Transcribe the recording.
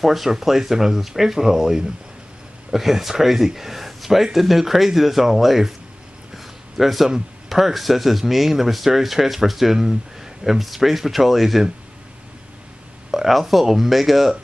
Forced to replace him as a Space Patrol agent. Okay, that's crazy. Despite the new craziness on Laythe, there are some perks such as meeting the mysterious transfer student and Space Patrol agent Alpha Omega